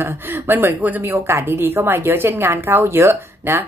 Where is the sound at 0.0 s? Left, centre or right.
Right.